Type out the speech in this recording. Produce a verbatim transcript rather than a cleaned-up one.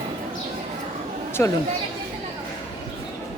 চলুন।